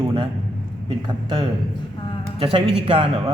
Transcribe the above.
ดูนะ เป็นคัตเตอร์ จะใช้วิธีการแบบว่า